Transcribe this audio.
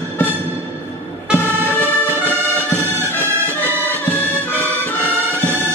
(no speech)